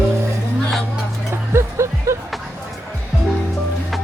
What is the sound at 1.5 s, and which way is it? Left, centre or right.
Music, right.